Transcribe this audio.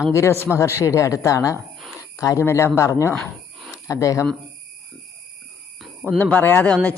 അംഗിരസ് മഹർഷിയുടെ അടുത്താണ്. കാര്യമെല്ലാം പറഞ്ഞു. അദ്ദേഹം ഒന്നും പറയാതെ ഒന്ന്